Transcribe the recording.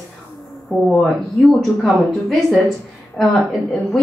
For you to come and to visit, and we.